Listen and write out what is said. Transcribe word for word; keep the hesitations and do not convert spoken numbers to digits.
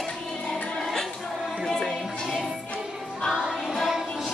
Insane.